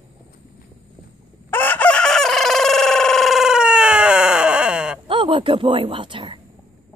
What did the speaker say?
Oh, what good boy, Walter.